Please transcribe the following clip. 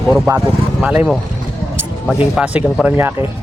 Puro bago. Malay mo, maging Pasig ang Parañaque.